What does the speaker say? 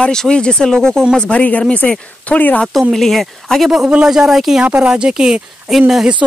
बारिश हुई, जिससे लोगों को उमस भरी गर्मी से थोड़ी राहत तो मिली है। आगे बोला जा रहा है कि यहाँ पर राज्य के इन हिस्सों।